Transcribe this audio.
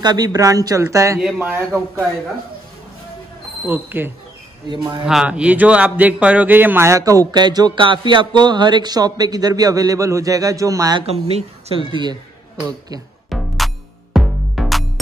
का भी ब्रांड चलता है। ये माया का हुक्का आएगा। ओके, ये माया। हाँ, ये जो आप देख पा रहे होगे ये माया का हुक्का है, जो काफी आपको हर एक शॉप पे किधर भी अवेलेबल हो जाएगा, जो माया कंपनी चलती है। ओके।